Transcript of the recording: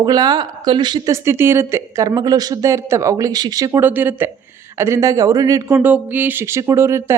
ಅವುಗಳ ಕಲುಷಿತ ಸ್ಥಿತಿ ಇರುತ್ತೆ, ಕರ್ಮಗಳು ಶುದ್ಧ ಇರ್ತವೆ, ಅವುಗಳಿಗೆ ಶಿಕ್ಷೆ ಕೊಡೋದಿರುತ್ತೆ. ಅದರಿಂದಾಗಿ ಅವರನ್ನು ಇಟ್ಕೊಂಡು ಹೋಗಿ ಶಿಕ್ಷೆ ಕೊಡೋರು ಇರ್ತಾರೆ.